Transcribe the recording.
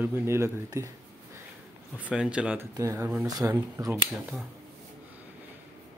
गर्मी नहीं लग रही थी। अब फ़ैन चला देते हैं यार, मैंने फ़ैन रोक दिया था।